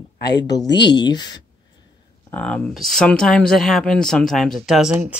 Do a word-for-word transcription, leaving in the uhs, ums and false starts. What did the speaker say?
I believe. Um, sometimes it happens, sometimes it doesn't.